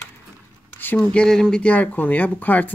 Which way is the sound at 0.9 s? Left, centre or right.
Centre.